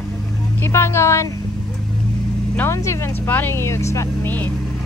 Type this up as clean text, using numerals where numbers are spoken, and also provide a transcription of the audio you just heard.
Keep on going. No one's even spotting you except me.